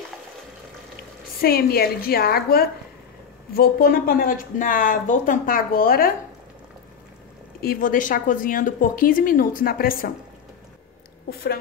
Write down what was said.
100 ml de água. Vou pôr na panela, vou tampar agora e vou deixar cozinhando por 15 minutos na pressão. O frango.